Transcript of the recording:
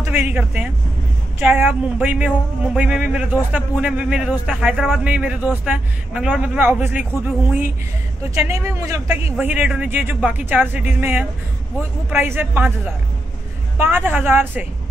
Very करते हैं, चाहे आप मुंबई में हो, मुंबई में भी मेरे दोस्त है, पुणे में भी मेरे दोस्त है, हैदराबाद में भी मेरे दोस्त हैं, बेंगलोर में तो मैं ऑब्वियसली खुद हूँ ही, तो चेन्नई में भी मुझे लगता है कि वही रेट होनी चाहिए जो बाकी 4 सिटीज़ में है। वो प्राइस है 5000, 5000 से।